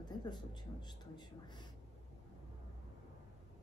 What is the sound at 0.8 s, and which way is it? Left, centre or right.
Speech, centre.